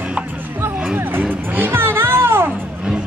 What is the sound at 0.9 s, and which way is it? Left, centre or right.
Music, right.